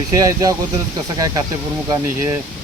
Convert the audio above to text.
विषय यायच्या अगोदरच कसं काय खातेप्रमुखांनी हे.